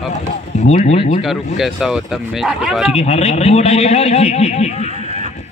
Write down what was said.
गोल का रुख कैसा होता मैच के बाद, क्योंकि हर एक।